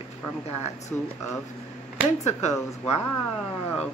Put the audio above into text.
From God, Two of Pentacles. Wow.